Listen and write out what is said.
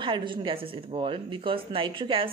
Hydrogen gas is evolved because nitric acid.